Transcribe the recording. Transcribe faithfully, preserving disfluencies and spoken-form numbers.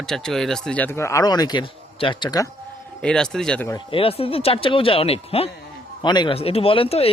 চার চাকা এই রাস্তা দিয়ে যাতে করে, আরও অনেকের চার চাকা এই রাস্তা দিয়ে যেতে করে। এই রাস্তা দিয়ে চার চাকাও যায় অনেক, হ্যাঁ, অনেক রাস্তা। একটু বলেন তো।